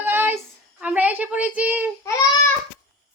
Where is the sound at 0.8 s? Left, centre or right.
Centre.